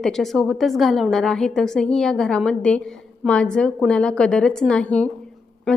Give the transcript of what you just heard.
त्याच्यासोबतच घालवणार आहे. तसंही या घरामध्ये माझं कुणाला कदरच नाही.